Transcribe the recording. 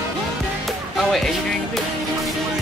Oh wait, are you doing a video?